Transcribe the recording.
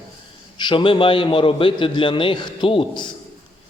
Що ми маємо робити для них тут.